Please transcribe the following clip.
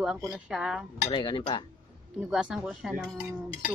Ko na siya. Pare, kanin pa. Hinugasan ko siya ng.